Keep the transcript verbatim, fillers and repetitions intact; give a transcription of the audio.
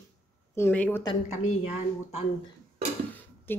May utan kami yan, utan.